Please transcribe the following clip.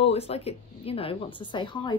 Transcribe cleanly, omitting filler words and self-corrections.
It's like it, you know, wants to say hi.